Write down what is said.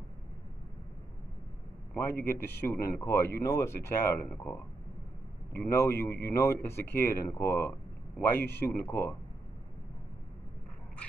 Why you get to shooting in the car? You know it's a child in the car. You know it's a kid in the car. Why you shooting the car?